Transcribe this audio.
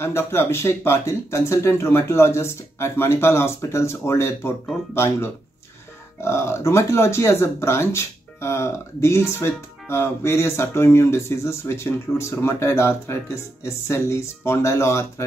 I'm Dr. Abhishek Patil, consultant rheumatologist at Manipal Hospitals, Old Airport Road, Bangalore. Rheumatology as a branch deals with various autoimmune diseases, which includes rheumatoid arthritis, SLE, spondyloarthritis.